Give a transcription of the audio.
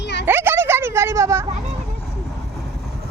এই গাড়ি গাড়ি গাড়ি বাবা।